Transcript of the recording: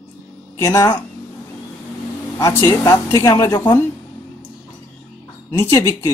কেনা আছে তার থেকে আমরা যখন নিচে বিক্রি।